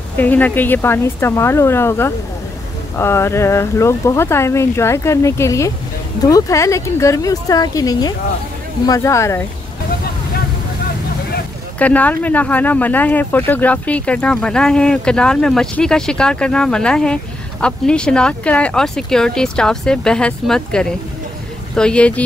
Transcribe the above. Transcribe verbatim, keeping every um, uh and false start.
कहीं ना कहीं ये पानी इस्तेमाल हो रहा होगा और लोग बहुत आए हुए एंजॉय करने के लिए। धूप है लेकिन गर्मी उस तरह की नहीं है, मज़ा आ रहा है। कनाल में नहाना मना है, फोटोग्राफी करना मना है, कनाल में मछली का शिकार करना मना है। अपनी शनाख्त कराएं और सिक्योरिटी स्टाफ से बहस मत करें। तो ये जी।